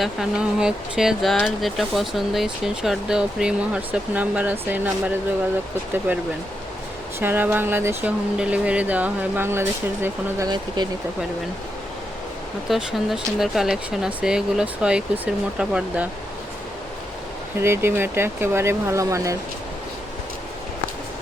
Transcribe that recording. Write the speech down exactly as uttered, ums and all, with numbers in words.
দেখানো হচ্ছে। যার যেটা পছন্দ স্ক্রিনশট দেওয়া, free WhatsApp number আছে, এই নাম্বারে যোগাযোগ করতে পারবেন। সারা বাংলাদেশে হোম ডেলিভারি দেওয়া হয়, বাংলাদেশের যে কোনো জায়গায় থেকে নিতে পারবেন। কত সুন্দর সুন্দর কালেকশন আছে। এগুলো ছয় কুচির মোটা পর্দা, রেডিমেড, একেবারে ভালো মানের।